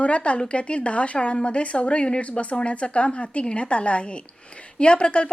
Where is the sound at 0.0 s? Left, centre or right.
Left.